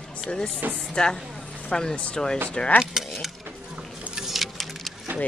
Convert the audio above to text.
So this is stuff from the stores directly.